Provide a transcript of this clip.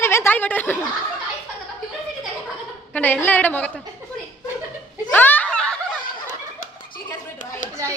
വേഗം താ ഇങ്ങോട്ട്. കണ്ടോ എല്ലാവരുടെ മുഖത്ത്.